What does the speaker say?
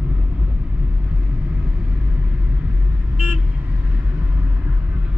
(no speech)